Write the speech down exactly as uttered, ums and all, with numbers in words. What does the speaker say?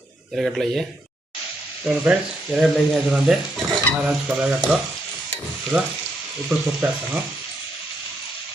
ఎర్రగడ్డలు అయ్యి. చూడండి ఫ్రెండ్స్, ఎర్రగడ్డలు వేగినాయి చూడండి. దంచుకోవాలి ఎర్రగడ్డలు. ఇప్పుడు ఇప్పుడు పప్పు వేస్తాను.